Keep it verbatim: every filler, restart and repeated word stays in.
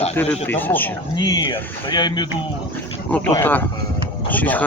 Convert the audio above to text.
чотири тисячі. Нет, да я имею в виду. Ну, тут а, шість.